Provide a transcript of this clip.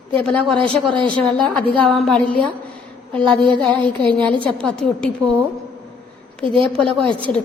ഇതേപോലെ കുറേശ്ശെ കുറേശ്ശെ, വെള്ളം അധികമാവാൻ പാടില്ല. വെള്ളം അധികം ആയി കഴിഞ്ഞാൽ ചപ്പാത്തി ഒട്ടിപ്പോവും. അപ്പോൾ ഇതേപോലെ കുഴച്ചെടുക്കുക.